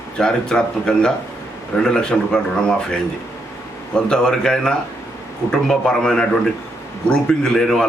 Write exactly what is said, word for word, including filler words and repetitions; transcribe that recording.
చారిత్రాత్మకంగా రెండు లక్షల రూపాయల రుణమాఫీ అయింది. కొంతవరకైనా కుటుంబపరమైనటువంటి గ్రూపింగ్ లేని వాళ్ళ.